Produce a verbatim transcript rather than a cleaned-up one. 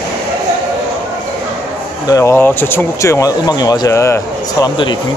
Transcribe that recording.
네, 어, 제천국제영화 음악영화제 사람들이 굉장히.